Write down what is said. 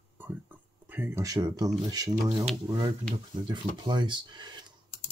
Quick peek. I should have done this, shouldn't I? Oh, we opened up in a different place.